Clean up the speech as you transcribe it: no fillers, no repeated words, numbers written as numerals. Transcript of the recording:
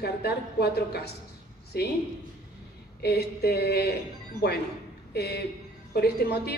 Descartar 4 casos, ¿sí? Bueno, por este motivo.